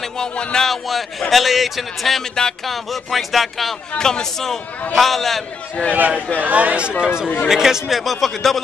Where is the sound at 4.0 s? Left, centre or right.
Centre.